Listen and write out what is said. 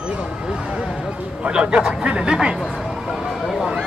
係啦，一齊企嚟呢邊。